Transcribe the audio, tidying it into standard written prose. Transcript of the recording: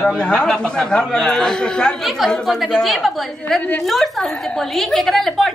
ई कथी बोलतनी जी बाबू, लोर साहु से बोली केकरा ले बढ़।